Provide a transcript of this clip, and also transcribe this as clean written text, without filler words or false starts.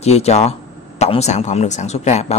Chia cho tổng sản phẩm được sản xuất ra bao.